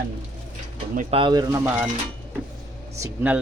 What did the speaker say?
Pag may power naman, signal.